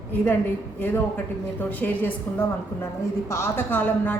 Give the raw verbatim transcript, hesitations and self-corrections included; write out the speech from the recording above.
ఇదండి, ఏదో ఒకటి మీతో షేర్ చేసుకుందాం అనుకున్నాను. ఇది పాతకాలం నాటి.